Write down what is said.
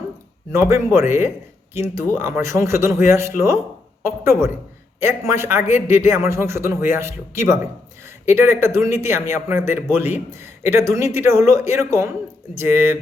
নভেম্বরে, কিন্তু আমার সংশোধন হয়ে আসলো অক্টোবরে। এক মাস আগের ডেটে আমার সংশোধন হয়ে আসলো কিভাবে? এটার একটা দুর্নীতি আমি আপনাদের বলি। এটা দুর্নীতিটা হলো এরকম যে